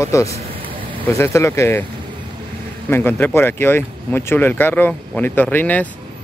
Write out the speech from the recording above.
Fotos. Pues esto es lo que me encontré por aquí hoy. Muy chulo el carro, bonitos rines.